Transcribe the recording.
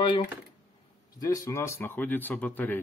Здесь у нас находится батарейка.